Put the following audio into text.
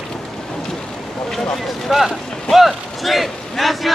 1, 2, 안녕하세요.